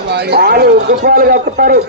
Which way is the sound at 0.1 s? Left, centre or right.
Right.